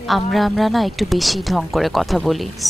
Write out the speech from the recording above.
আমরা না একটু বেশি ঢং করে কথা বলি।